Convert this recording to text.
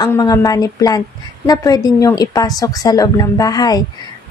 Ang mga money plant na pwede nyong ipasok sa loob ng bahay.